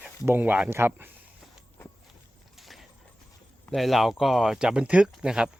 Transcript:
บงหวานครับ และเราก็จะบันทึกนะครับ